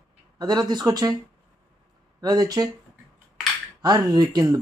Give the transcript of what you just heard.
అది ఎలా తీసుకొచ్చాయి, ఎలా తెచ్చాయి? అర్రే కింద.